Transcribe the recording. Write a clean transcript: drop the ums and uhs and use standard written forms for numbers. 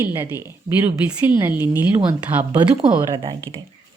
ಇಲ್ಲದೆ ಬಿರು ಬಿಸಿಲಿನಲ್ಲಿ ನಿಲ್ಲುವಂತಹ ಬದುಕು ಅವರದಾಗಿದೆ.